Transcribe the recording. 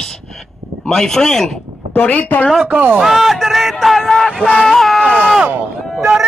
My friend, Torito Loco. Ah, Torito Loco!